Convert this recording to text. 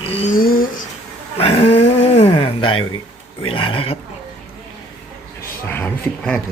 ได้เวลาแล้วครับ 35